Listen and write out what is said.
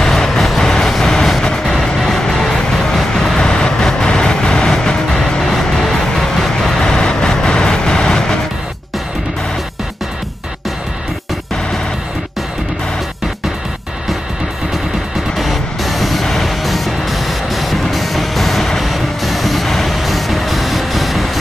(no speech)